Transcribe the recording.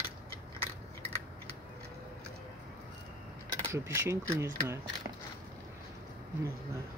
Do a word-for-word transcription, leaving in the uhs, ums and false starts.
Что, печеньку не знает? Не знаю.